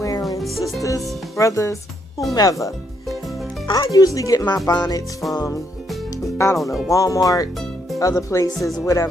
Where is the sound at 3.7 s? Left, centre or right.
Left.